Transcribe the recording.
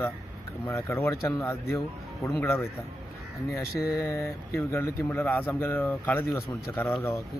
कडवाडच्यान आज देव कोडमगडार वयता आनी अशें की घडलें की म्हणल्यार आज आमगेलो काळो दिवस म्हणचे कारवार गांवाक.